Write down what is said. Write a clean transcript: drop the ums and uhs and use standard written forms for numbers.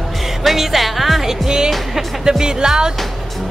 ไม่มีแสงอ่ะ อีกที The Beat Lounge.